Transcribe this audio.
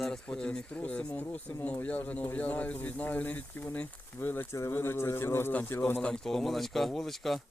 Зараз потім їх струсимо. Я вже знаю, звідки вони вилетіли ось там такого маленького вуличка.